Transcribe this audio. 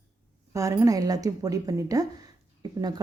பாருங்கள், நான் எல்லாத்தையும் பொடி பண்ணிட்டேன். இப்போ நான்.